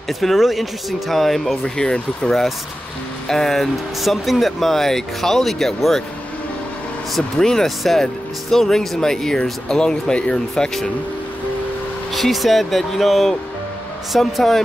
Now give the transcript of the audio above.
It's been a really interesting time over here in Bucharest, and something that my colleague at work, Sabrina, said still rings in my ears, along with my ear infection. She said that, you know, sometimes